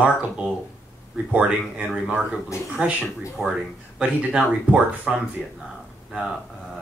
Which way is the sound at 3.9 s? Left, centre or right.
Centre.